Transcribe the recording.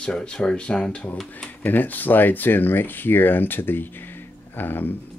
So it's horizontal, and it slides in right here onto the